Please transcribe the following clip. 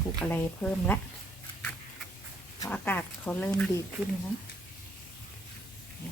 ปลูกอะไรเพิ่มละ เพราะอากาศเขาเริ่มดีขึ้นนะ